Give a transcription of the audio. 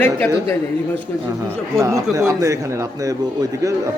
লেখা তো দেয় নাই, রিভার্স করে হ্যাঁ, না, আপনি এখানে, আপনি ওইদিকে।